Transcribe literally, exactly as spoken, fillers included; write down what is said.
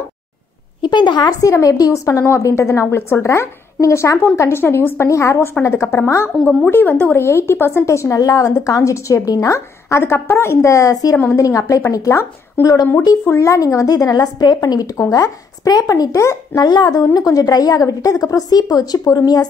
இப்போ இந்த hair serum எப்படி யூஸ் பண்ணணும் அப்படின்றத நான் உங்களுக்கு சொல்கிறேன். நீங்கள் shampoo and conditioner use பண்ணி ஹேர் வாஷ் பண்ணதுக்கப்புறமா உங்கள் முடி வந்து ஒரு எயிட்டி பர்சன்டேஜ் நல்லா வந்து காஞ்சிடுச்சு அப்படின்னா அதுக்கப்புறம் இந்த சீரமை வந்து நீங்கள் அப்ளை பண்ணிக்கலாம். உங்களோட முடி ஃபுல்லாக நீங்கள் வந்து இதை நல்லா ஸ்ப்ரே பண்ணி விட்டுக்கோங்க. ஸ்ப்ரே பண்ணிவிட்டு நல்லா அது இன்னும் கொஞ்சம் ட்ரை ஆக விட்டுட்டு அதுக்கப்புறம் சீப்பு வச்சு பொறுமையாக